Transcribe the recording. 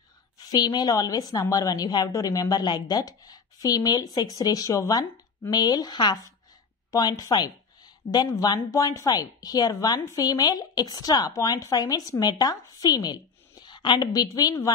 Female always number 1. You have to remember like that. Female sex ratio 1, male half, 0.5. Then 1.5. Here 1 female extra 0.5 means metafemale. And between